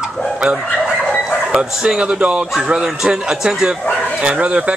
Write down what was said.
Of seeing other dogs. He's rather attentive and rather affectionate.